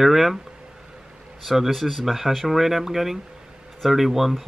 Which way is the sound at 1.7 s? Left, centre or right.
Centre.